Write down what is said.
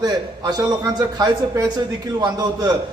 अशा लोकांचं खायचं प्यायचं देखील वांदं होतं.